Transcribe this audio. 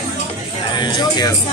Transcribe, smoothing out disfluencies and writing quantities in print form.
Thank you.